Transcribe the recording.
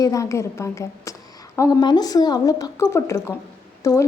தாங்க இருப்பாங்க. அவங்க மனசு அவ்வளோ பக்குவப்பட்டிருக்கும். தோல்.